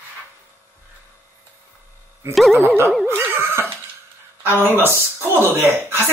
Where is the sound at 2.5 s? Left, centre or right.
Right.